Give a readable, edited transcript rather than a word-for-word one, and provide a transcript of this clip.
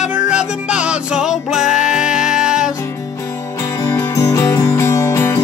Of the muzzle blast.